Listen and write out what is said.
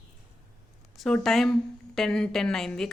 So time 10:10 అయింది.